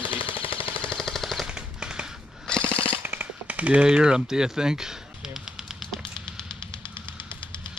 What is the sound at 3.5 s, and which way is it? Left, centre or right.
Typing, right.